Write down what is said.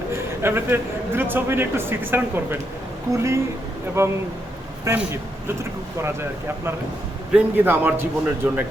এমনিতে দুটো ছবি নিয়ে একটু স্মৃতিচারণ করবেন, কুলি এবং প্রেমগীত, যতটুকু করা যায় আর কি আপনার। প্রেমগীত আমার জীবনের জন্য।